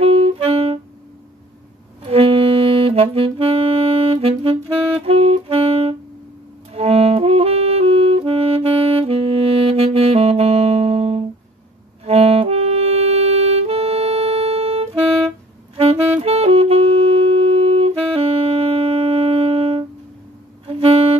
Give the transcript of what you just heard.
(no speech)